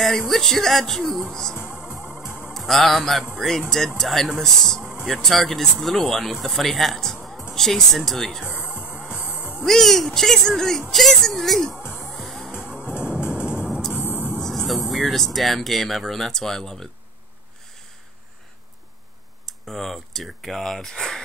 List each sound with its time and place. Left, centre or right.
0.3 s speech: centre
1.6 s music: centre
2.5 s speech: centre
8.5 s music: centre
9.7 s speech: centre
12.1 s music: centre
12.4 s music: centre
13.9 s vehicle: left
14.9 s speech: centre
19.4 s speech: centre